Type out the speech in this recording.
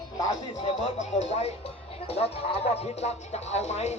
ตามที่เสี่ยเบิร์ดประกบไว้ แล้วถามว่าพิษรักจะเอาไหม